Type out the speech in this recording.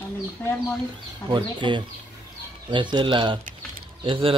Al enfermo, porque esa es la.